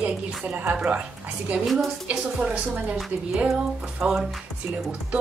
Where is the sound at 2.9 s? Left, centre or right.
Centre.